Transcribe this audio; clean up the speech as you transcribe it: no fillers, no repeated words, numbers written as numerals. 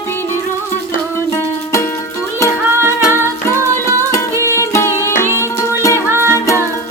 দিন রজনী, ফুলহারা কলঙ্কিনী, ফুলহারা।